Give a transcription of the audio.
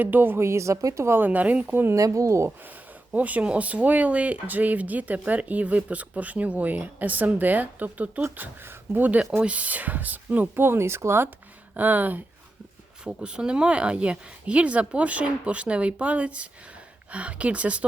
Довго її запитували, на ринку не було. В общем, освоїли JFD тепер і випуск поршньової SMD. Тобто тут буде ось, ну, повний склад. Фокусу немає, а є гільза, поршень, поршневий палець, кільця.